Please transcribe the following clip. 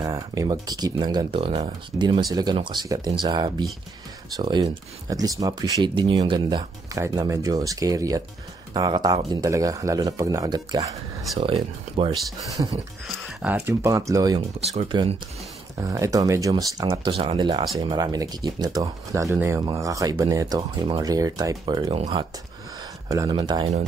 Na may magki-keep ng ganito na hindi naman sila ganun kasikat din sa hobby. So ayun, at least ma-appreciate din nyo yung ganda kahit na medyo scary at nakakatakot din talaga, lalo na pag nakagat ka. So ayun, bars. At yung pangatlo, yung scorpion, ito medyo mas angat to sa kanila kasi marami nagki-keep na to, lalo na yung mga kakaiba na ito, yung mga rare type or yung hot. Wala naman tayo nun.